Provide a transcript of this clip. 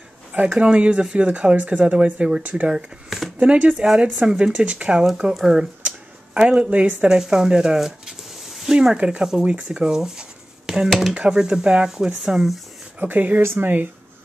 I could only use a few of the colors because otherwise they were too dark. Then I just added some vintage calico or eyelet lace that I found at a flea market a couple weeks ago, and then covered the back with some, okay, here's my